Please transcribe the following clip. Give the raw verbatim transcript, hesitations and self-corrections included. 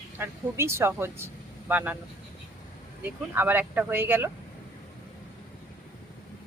আর খুবই সহজ বানানো। দেখুন, আবার একটা হয়ে গেল।